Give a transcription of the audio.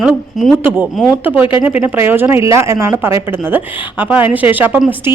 മൂത്ത് പോകും. മൂത്ത് പോയി കഴിഞ്ഞാൽ പിന്നെ പ്രയോജനം ഇല്ല എന്നാണ് പറയപ്പെടുന്നത്. അപ്പോൾ അതിനുശേഷം അപ്പം.